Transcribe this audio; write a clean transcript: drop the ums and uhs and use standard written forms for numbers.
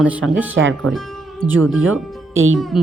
সঙ্গে শেয়ার করি। যদিও এই